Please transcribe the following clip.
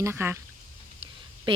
นะคะ